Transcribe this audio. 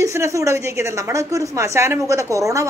Business കൂടെ വിജയിക്കത്തില്ല. നമ്മുടെയൊക്കെ ഒരു ശ്മശാന മുഖത്ത് കൊറോണ.